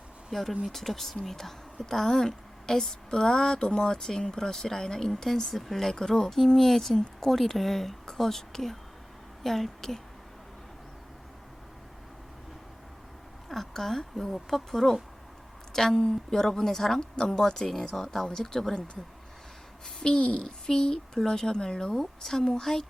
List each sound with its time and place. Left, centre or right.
0.7 s a woman's voice: centre
5.9 s a woman's voice: centre
13.5 s a sound: centre
14.0 s a woman's voice: centre
17.0 s speech: left
20.0 s speech: left
20.2 s speech: left
20.7 s speech: left
21.9 s speech: centre